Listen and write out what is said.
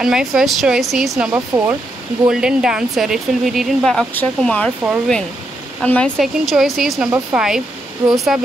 And my first choice is number 4, Golden Dancer. It will be ridden by Akshay Kumar for win. And my second choice is number 5, Rosa.